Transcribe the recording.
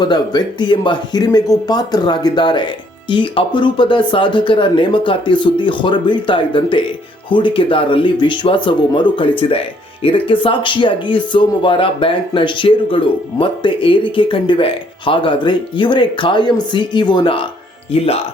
ವ್ಯಕ್ತಿ ಎಂಬ ಹಿರಿಮೆಗೂ ಪಾತ್ರರಾಗಿದ್ದಾರೆ. ಈ ಅಪರೂಪದ ಸಾಧಕರ ನೇಮಕಾತಿ ಸುದ್ದಿ ಹೊರಬೀಳ್ತಾ ಇದ್ದಂತೆ ಹೂಡಿಕೆದಾರರಲ್ಲಿ ವಿಶ್ವಾಸವು ಮರುಕಳಿಸಿದೆ. ಇದಕ್ಕೆ ಸಾಕ್ಷಿಯಾಗಿ ಸೋಮವಾರ ಬ್ಯಾಂಕ್ನ ಷೇರುಗಳು ಮತ್ತೆ ಏರಿಕೆ ಕಂಡಿವೆ. ಹಾಗಾದ್ರೆ ಇವರೇ ಖಾಯಂ ಸಿಇಒನ? ಇಲ್ಲ.